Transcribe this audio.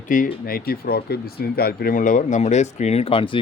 Nightie frock business താല്പര്യമുള്ളവർ നമ്മുടെ സ്ക്രീനിൽ കാണിച്ചിരിക്കുന്ന.